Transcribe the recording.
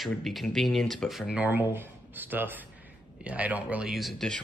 Would be convenient, but for normal stuff, yeah, I don't really use a dishwasher.